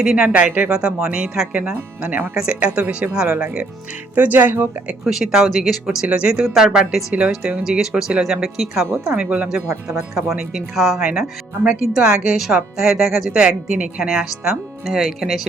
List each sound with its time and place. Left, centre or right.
0.0 s speech: centre; by 4.7 s right
5.0 s speech: centre
9.0 s speech: centre
10.2 s speech: centre